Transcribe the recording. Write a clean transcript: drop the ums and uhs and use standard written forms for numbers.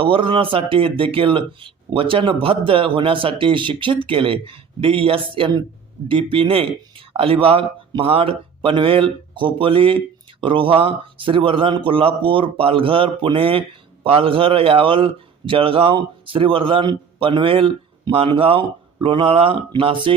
संवर्धनासाठी देखील वचनबद्ध होण्यासाठी शिक्षित केले. DSNDPने अलिबाग, महाड, पनवेल, खोपोली, रोहा, श्रीवर्धन, कोल्हापूर, पालघर, पुणे, पालघर, यावल, जळगाव, श्रीवर्धन, पनवेल, माणगाव, लोणावळा, नाशिक.